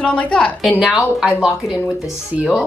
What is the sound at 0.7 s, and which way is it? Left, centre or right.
Speech, centre.